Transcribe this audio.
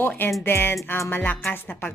And then, malakas na pag